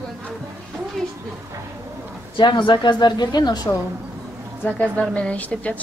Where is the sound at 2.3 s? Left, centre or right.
Left.